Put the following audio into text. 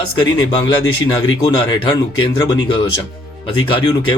ખાસ કરીને બાંગ્લાદેશી નાગરિકોના રહેઠાણનું કેન્દ્ર બની ગયો છે. અધિકારીઓનું કહેવું